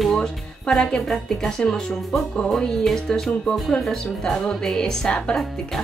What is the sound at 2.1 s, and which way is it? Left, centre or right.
Speech, left.